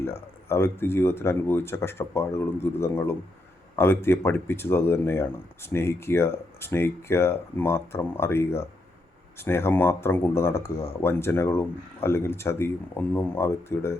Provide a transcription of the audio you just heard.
ആ വ്യക്തി ജീവിതത്തിൽ അനുഭവിച്ച കഷ്ടപ്പാടുകളും ദുരിതങ്ങളും ആ വ്യക്തിയെ പഠിപ്പിച്ചതും അത് തന്നെയാണ്. സ്നേഹിക്കുക, സ്നേഹിക്കാൻ മാത്രം അറിയുക, സ്നേഹം മാത്രം കൊണ്ട് നടക്കുക, വഞ്ചനകളും അല്ലെങ്കിൽ ചതിയും ഒന്നും ആ വ്യക്തിയുടെ.